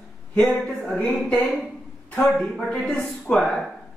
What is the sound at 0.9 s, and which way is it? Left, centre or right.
Speech, centre.